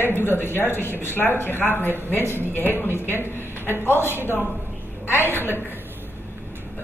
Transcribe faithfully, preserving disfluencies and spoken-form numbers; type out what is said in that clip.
Doe dat dus juist als je besluit, je gaat met mensen die je helemaal niet kent. En als je dan eigenlijk.